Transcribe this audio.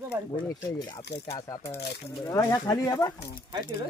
बोरी extra येईल आपल्या इथे असं आता 100. ह्या खाली या बा.